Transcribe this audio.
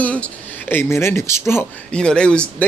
Hey man, that nigga strong. You know, they